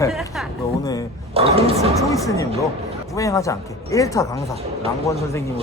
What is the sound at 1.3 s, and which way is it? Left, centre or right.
Speech, centre.